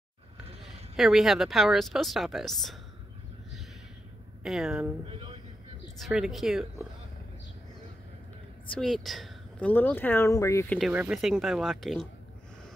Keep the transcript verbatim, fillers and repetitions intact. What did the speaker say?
Here we have the Powers Post Office, and it's pretty cute. Sweet. The little town where you can do everything by walking.